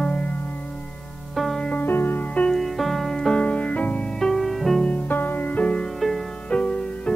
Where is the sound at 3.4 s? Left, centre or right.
Left.